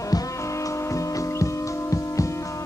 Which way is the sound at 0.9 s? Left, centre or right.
Left.